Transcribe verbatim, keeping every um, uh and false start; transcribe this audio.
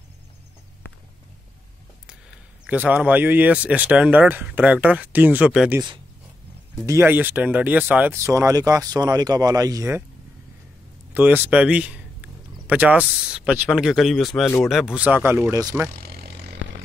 किसान भाइयों, ये स्टैंडर्ड ट्रैक्टर तीन सौ पैंतीस D I standard, ये शायद सोनालिका सोनालिका वाला ही है। तो इस पे भी पचास पचपन के करीब इसमें लोड है, भूसा का लोड है इसमें।